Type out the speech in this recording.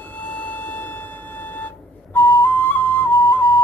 (no speech)